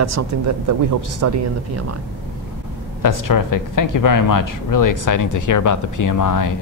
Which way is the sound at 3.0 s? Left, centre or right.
Left.